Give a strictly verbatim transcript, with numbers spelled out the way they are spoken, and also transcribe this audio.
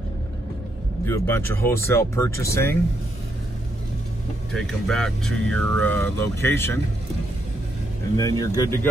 Do a bunch of wholesale purchasing, take them back to your uh, location, and then you're good to go.